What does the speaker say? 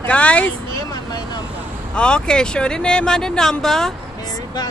Guys. My name and my number. Okay, show the name and the number. Mary.